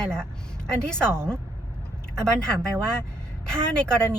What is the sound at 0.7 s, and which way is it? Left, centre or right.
Speech, centre.